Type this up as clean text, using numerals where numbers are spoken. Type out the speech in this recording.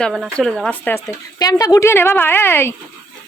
হবে না, চলে যাও আস্তে আস্তে। প্যান্টটা গুটিয়ে নে বাবা, এই।